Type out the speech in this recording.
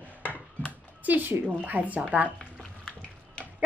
继续用筷子搅拌。